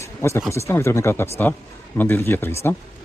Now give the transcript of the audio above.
Ось таку систему від виробника Takstar, модель E300.